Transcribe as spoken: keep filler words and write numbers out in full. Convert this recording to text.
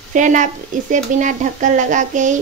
Friend, आप इसे बिना ढक्कन लगा के ही।